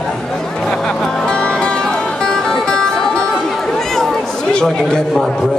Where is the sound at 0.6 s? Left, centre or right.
Centre.